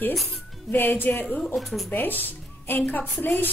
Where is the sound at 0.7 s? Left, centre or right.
Left.